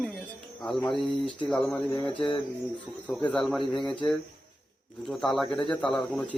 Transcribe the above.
আলমারি, স্টিল আলমারি ভেঙেছে, শোকেস আলমারি ভেঙেছে, দুটো তালা কেটেছে, তালার কোনো।